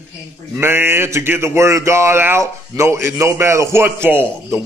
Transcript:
Man, to get the word of God out, no matter what form. The